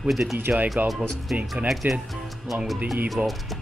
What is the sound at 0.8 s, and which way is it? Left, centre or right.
Speech, right.